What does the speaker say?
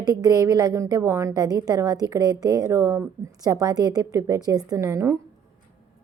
Gravy లాగా ఉంటే బాగుంటుంది. తర్వాత ఇక్కడైతే చపాతీ అయితే ప్రిపేర్ చేస్తున్నాను.